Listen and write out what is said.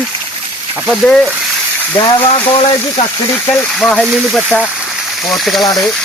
അപ്പൊ ഇത് ദേവാ കോളേജ് കക്കിടിക്കൽ മഹലിൽപ്പെട്ട പോത്തുകളാണ്.